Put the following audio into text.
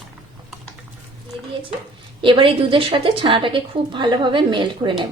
দিয়ে দিয়েছি। এবার এই দুধের সাথে ছানাটাকে খুব ভালোভাবে মেল্ট করে নেব।